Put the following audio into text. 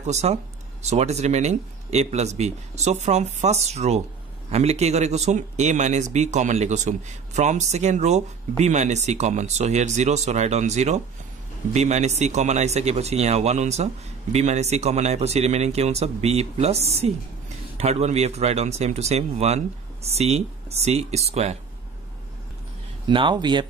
छ। So what is remaining? A plus b. So from first row हामीले के गरेको छौँ? A minus b common लिएको छौँ। From second row b minus c common. So here 0, so write on 0. B minus c common आइसकेपछि यहाँ 1 हुन्छ। B minus c common आएपछि remaining के हुन्छ? B plus c. Third one we have to write on same to same, 1 c c square. Now we have